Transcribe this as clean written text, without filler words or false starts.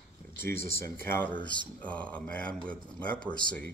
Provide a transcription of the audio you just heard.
Jesus encounters a man with leprosy.